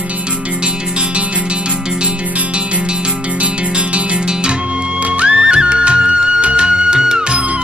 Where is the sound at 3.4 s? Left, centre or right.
Right.